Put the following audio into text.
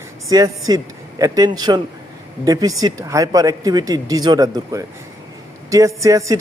Chia seed attention deficit hyper activity disorder দূর করে। Chia seed.